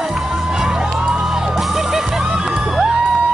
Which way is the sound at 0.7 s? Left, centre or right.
Centre.